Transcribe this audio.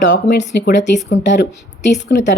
డాక్యుమెంట్స్ని కూడా తీసుకుంటారు. తీసుకున్న తర్వాత.